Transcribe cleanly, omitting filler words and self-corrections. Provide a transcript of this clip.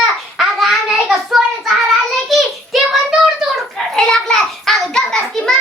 अगं आम्ही एका सोन्याचा हार आणले की ते पण तोड तोड करायला लागलाय. अगं गप्पास की.